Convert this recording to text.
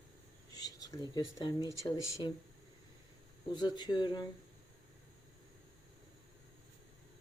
Şu şekilde göstermeye çalışayım. Uzatıyorum.